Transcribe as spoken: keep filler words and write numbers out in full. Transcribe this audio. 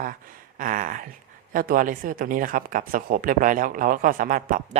อ่าเจ้าตัวเลเซอร์ตัวนี้นะครับกับ scope เรียบร้อยแล้ว เราก็สามารถปรับได้